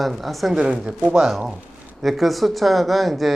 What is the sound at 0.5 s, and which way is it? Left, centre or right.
Speech, centre.